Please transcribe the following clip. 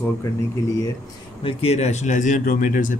Solve करने के लिए, बल्कि रैशनलाइजेशन ऑटोमेटर से।